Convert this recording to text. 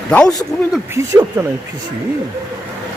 라오스 국민들 빚이 없잖아요, 빚이.